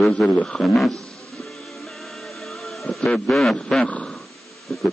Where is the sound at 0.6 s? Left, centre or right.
Centre.